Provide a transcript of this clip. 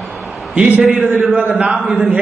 ಈ ಶರೀರದಲ್ಲಿರುವಾಗ ನಾವು ಇದನ್ನು.